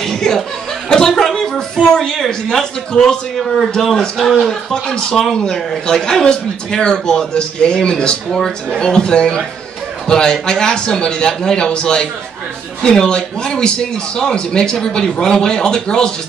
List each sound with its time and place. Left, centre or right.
0.0 s chuckle: centre
0.8 s speech: centre
2.1 s a man's voice: centre
5.3 s a man's voice: left
8.3 s a man's voice: centre